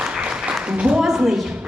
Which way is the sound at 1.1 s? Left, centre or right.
Centre.